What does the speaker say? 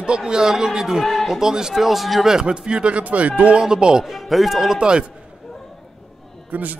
Dat moet je eigenlijk ook niet doen, want dan is Velsen hier weg met 4-2. Dol aan de bal, heeft alle tijd. Kunnen ze